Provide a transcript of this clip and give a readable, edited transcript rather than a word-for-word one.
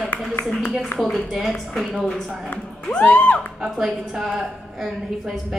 Like Henderson, he gets called the dance queen all the time. It's like I play guitar and he plays bass.